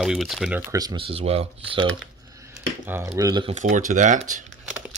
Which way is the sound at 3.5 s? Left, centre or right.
Right.